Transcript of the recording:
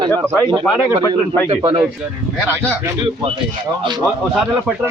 పైకి పాడే పట్టండి పైకి. ఒకసారి ఇలా పట్టండి.